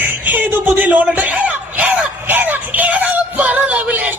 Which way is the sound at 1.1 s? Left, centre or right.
Right.